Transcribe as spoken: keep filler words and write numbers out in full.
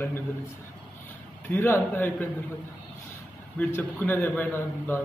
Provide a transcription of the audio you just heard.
తెలుసు. తీరా అంతా అయిపోయిన తర్వాత మీరు చెప్పుకునేది ఏమైనా ఉందా?